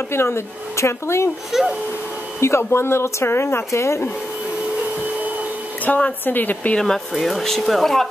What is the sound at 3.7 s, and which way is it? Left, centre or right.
Speech, left.